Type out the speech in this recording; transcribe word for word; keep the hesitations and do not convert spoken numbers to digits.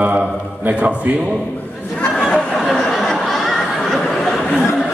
Nekrofil.